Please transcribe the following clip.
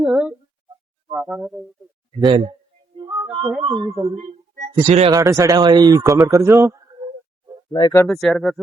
જય ત્રિશુલિયા ઘાટે સાઈડ હોય, કોમેન્ટ કરજો, લાઈક કરજો, શેર કરજો.